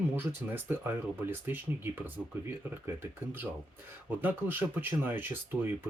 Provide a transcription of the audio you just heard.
Можуть нести аеробалістичні гіперзвукові ракети «Кинджал». Однак лише починаючи з тої